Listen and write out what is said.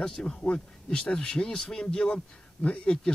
Выходят и считают вообще не своим делом, но эти